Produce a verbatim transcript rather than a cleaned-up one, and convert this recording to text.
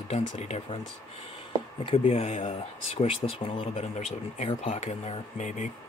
Density difference. It could be I uh, squished this one a little bit and there's an air pocket in there, maybe.